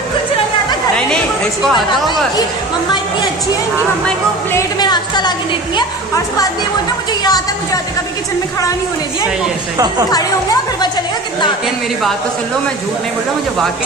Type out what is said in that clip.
कुछ नहीं आता। नहीं, इसको आता होगा। मम्मा इतनी अच्छी है कि मम्मा को प्लेट में नाश्ता ला के देती है और उसके बाद में बोलते हैं मुझे ये आता है, मुझे आता है, कभी किचन में खड़ा नहीं होने दिया। सही है, सही है। खड़े होंगे ना फिर पता चलेगा कितना। लेकिन मेरी बात तो सुन लो, मैं झूठ नहीं बोल रहा, मुझे वाकई।